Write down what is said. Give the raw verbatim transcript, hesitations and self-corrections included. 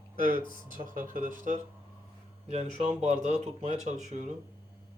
Evet, sıcak arkadaşlar. Yani şu an bardağı tutmaya çalışıyorum.